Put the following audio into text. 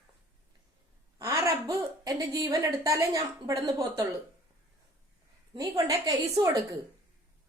ആ റബ്ബ് എന്റെ ജീവൻ എടുത്താലേ ഞാൻ ഇവിടെ നിന്ന് പോത്തുള്ളൂ. നീ കൊണ്ടേ കേസ് കൊടുക്ക്.